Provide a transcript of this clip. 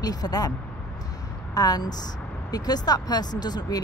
For them. And because that person doesn't really